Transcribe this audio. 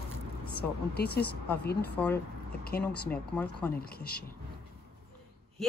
So, und das ist auf jeden Fall Erkennungsmerkmal Kornelkirsche.